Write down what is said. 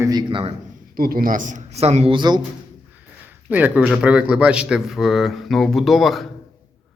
Вікнами. Тут у нас санвузол. Ну, як ви вже привикли бачити в новобудовах.